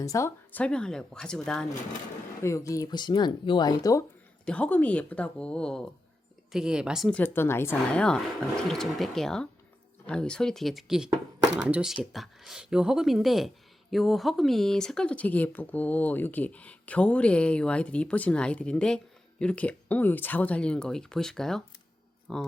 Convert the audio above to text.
설명하려고 가지고 나왔네요. 여기 보시면 요 아이도 허금이 예쁘다고 되게 말씀드렸던 아이잖아요. 뒤로 좀 뺄게요. 아유, 소리 되게 듣기 좀 안 좋으시겠다. 요 허금인데 요 허금이 색깔도 되게 예쁘고 여기 겨울에 요 아이들이 이뻐지는 아이들인데 이렇게 여기 자고 달리는 거 이렇게 보이실까요?